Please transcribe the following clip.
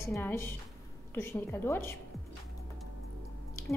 Sinais dos indicadores.